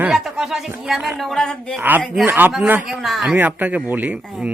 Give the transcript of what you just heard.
এত কষ্ট আছে গ্রামের লোকরা। আমি আপনাকে বলি।